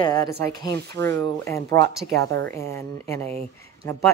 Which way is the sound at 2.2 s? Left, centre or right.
Right.